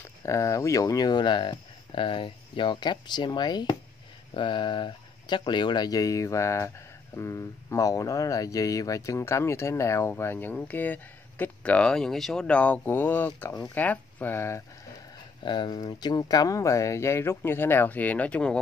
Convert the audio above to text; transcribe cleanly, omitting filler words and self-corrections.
Ví dụ như là giò cáp xe máy và chất liệu là gì và màu nó là gì và chân cắm như thế nào và những cái kích cỡ, những cái số đo của cọng cáp và chân cắm và dây rút như thế nào. Thì nói chung là.